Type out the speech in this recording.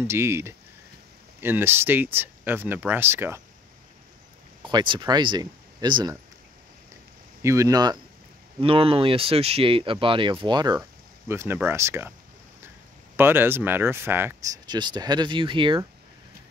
Indeed, in the state of Nebraska. Quite surprising, isn't it? You would not normally associate a body of water with Nebraska. But as a matter of fact, just ahead of you here